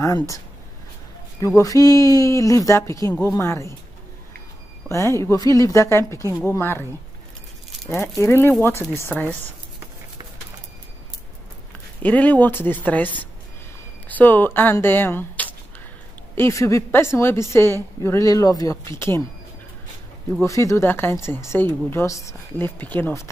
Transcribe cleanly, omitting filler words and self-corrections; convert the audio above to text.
Hand. You go fit leave that pikin go marry? Eh? You go fit leave that kind pikin go marry? Eh? E really worth the stress? E really worth the stress? So, and if you be person wey be say you really love your pikin, you go fit do that kind thing? Say you go just leave pikin of.